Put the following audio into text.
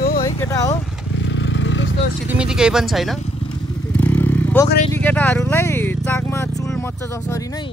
हो है केटा हो, त्यस्तो सितिमिति केही पनि छैन। पोखरेली केटाहरूलाई चाकमा चुल मच्च जसरी नै।